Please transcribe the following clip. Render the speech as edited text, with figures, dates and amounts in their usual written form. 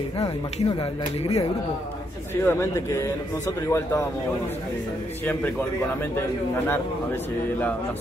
Nada, imagino la alegría del grupo. Sí, obviamente que nosotros igual estábamos siempre con la mente en ganar, a veces la